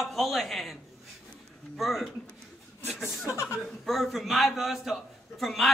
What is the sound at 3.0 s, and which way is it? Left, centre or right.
Speech, left.